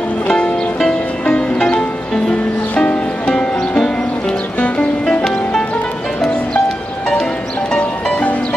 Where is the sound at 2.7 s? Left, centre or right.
Left.